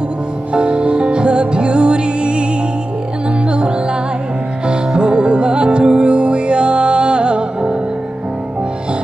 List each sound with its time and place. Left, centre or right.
0.5 s music: right
3.4 s music: right